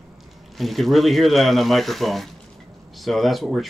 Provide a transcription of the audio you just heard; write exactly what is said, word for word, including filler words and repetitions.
And you could really hear that on the microphone. So that's what we're